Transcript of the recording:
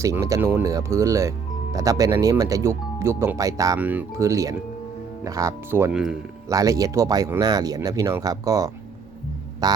สิงห์มันจะนูนเหนือพื้นเลย แต่ถ้าเป็นอันนี้มันจะยุบยุบลงไปตามพื้นเหรียญ นะครับ ส่วนรายละเอียดทั่วไปของหน้าเหรียญนะพี่น้องครับก็ ตา